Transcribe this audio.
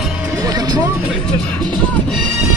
What the trumpet!